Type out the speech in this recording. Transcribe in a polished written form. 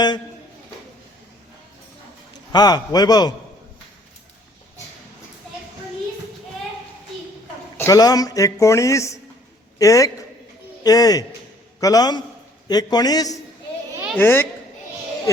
हा वैभव. कलम 19(1)(a), कलम 19(1).